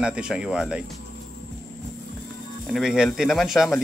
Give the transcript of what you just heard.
Natin siyang iwalay. Anyway, healthy naman siya.